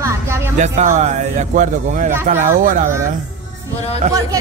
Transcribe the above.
Ya estaba de acuerdo con él, hasta la hora, ¿verdad? Porque